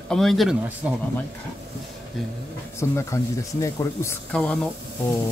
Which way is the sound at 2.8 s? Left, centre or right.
Centre.